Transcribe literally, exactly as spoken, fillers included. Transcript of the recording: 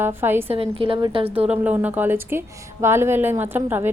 Five seven kilometres దూరంలో ఉన్న కాలేజ్కి. వాళ్ళు వెళ్ళేది మాత్రం ప్రైవేట్.